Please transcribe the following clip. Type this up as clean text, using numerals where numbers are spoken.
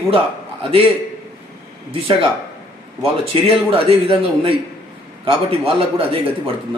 కూడా అదే దిశగా వాళ్ళ చర్యలు కూడా అదే విధంగా ఉన్నాయి కాబట్టి వాళ్ళకు కూడా అదే గతి పడుతుంది.